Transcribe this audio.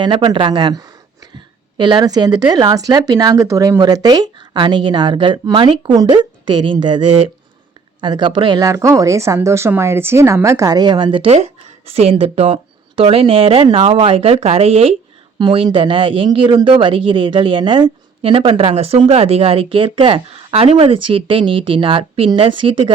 என்ன பண்ணுறாங்க? எல்லாரும் சேர்ந்துட்டு லாஸ்ட்ல பினாங்கு துறைமுகத்தை அணுகினார்கள். மணிக்கூண்டு தெரிந்தது. அதுக்கப்புறம் எல்லாருக்கும் ஒரே சந்தோஷமாயிடுச்சு, நம்ம கரையை வந்துட்டு சேர்ந்துட்டோம். தொலை நேர நாவாய்கள் கரையை மொய்ந்தன. எங்கிருந்தோ வருகிறீர்கள் என என்ன பண்ணுறாங்க? சுங்க அதிகாரி கேட்க அனுமதி சீட்டை நீட்டினார். பின்னர் சீட்டுகள்.